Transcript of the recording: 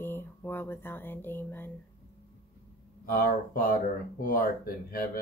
World without end. Amen. Our Father, who art in heaven,